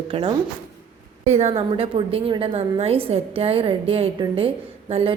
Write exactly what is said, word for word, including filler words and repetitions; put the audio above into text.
കൊടുക്കണം. ഇതാ നമ്മുടെ പുഡിംഗ് ഇവിടെ നന്നായി സെറ്റായി റെഡി ആയിട്ടുണ്ട്. നല്ല.